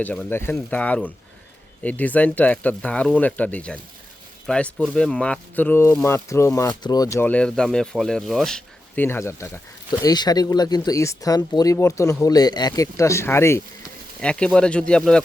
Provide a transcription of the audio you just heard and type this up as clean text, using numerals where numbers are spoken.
যাবেন। দেখেন দারুণ এই ডিজাইনটা, একটা দারুণ একটা ডিজাইন। প্রাইস পড়বে মাত্র মাত্র মাত্র জলের দামে ফলের রস 3000 টাকা। তো এই শাড়িগুলো কিন্তু স্থান পরিবর্তন হলে এক একটা শাড়ি একেবারে যদি আপনারা